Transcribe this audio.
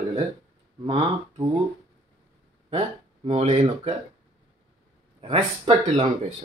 മാ പൂ മോളേന്നൊക്കെ റെസ്പെക്റ്റ് இல்லாமல் பேசும்.